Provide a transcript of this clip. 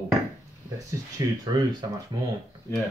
It's just chewed through so much more. Yeah.